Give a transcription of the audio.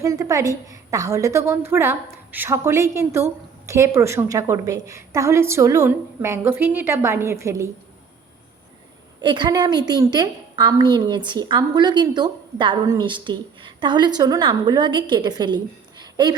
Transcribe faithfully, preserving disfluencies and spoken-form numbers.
ফেলতে পারি, তাহলে তো বন্ধুরা সকলেই কিন্তু খেয়ে প্রশংসা করবে। তাহলে চলুন ম্যাঙ্গো ফিরনিটা বানিয়ে ফেলি। এখানে আমি তিনটে আম নিয়ে নিয়েছি। আমগুলো কিন্তু দারুণ মিষ্টি। তাহলে চলুন আমগুলো আগে কেটে ফেলি। এই।